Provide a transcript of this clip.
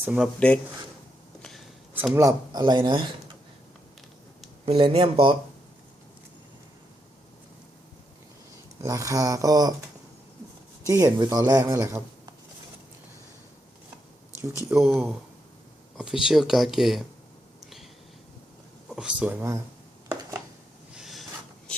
สำหรับ deck สำหรับอะไรนะ Millennium Box ราคาก็ที่เห็นไปตอนแรกนั่นแหละครับ Yu-Gi-Oh! Official Card Game โอ้สวยมาก